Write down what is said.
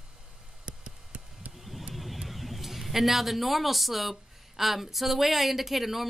And now the normal slope, so the way I indicate a normal